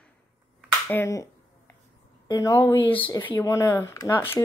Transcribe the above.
And always, if you want to not shoot